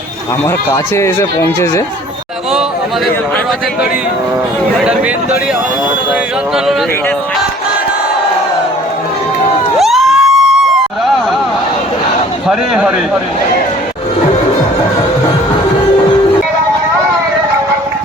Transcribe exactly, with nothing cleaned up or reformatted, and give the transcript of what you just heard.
আমার কাছে এসে পৌঁছেছে। দেখো আমাদের দুটো রথের দড়ি, এটা মেন দড়ি, আমাদের ছোট দড়ি, রথ টানো, রথ টানো। হরে হরে।